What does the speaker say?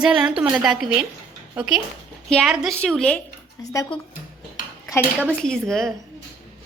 झालं ना, तुम्हाला दाखवेन. ओके, हे अर्ध शिवले, असं दाखवू. खाली का बसलीस ग?